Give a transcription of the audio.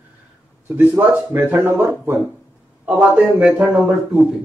So this was method number 1। अब आते हैं मेथड नंबर 2 पे।